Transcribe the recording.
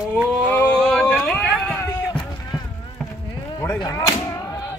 जल्दी कर, जल्दी कर।